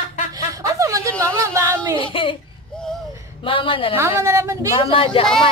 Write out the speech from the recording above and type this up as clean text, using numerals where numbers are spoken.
Asa man dun mama, mami? Mama na lang. Mama na laman, bi. Mama, ja, ama.